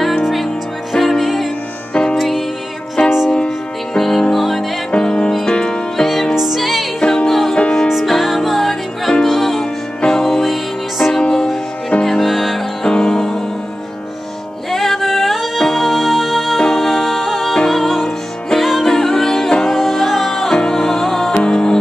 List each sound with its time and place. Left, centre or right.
0.2 s music: centre
3.0 s music: left
3.4 s music: centre
4.9 s music: left
5.9 s music: centre
7.0 s music: left
7.2 s music: centre
10.4 s music: centre
11.1 s music: centre
12.3 s music: centre
12.8 s music: centre
14.7 s music: centre
21.3 s music: left